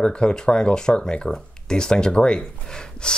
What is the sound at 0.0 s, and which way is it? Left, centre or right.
Speech, centre.